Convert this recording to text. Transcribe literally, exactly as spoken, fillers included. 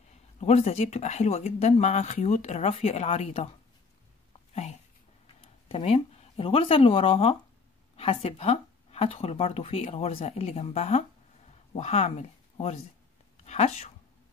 الغرزة دي بتبقى حلوة جدا مع خيوط الرافية العريضة اهي. تمام. الغرزة اللي وراها هسيبها، هدخل برضو في الغرزة اللي جنبها وهعمل غرزة حشو.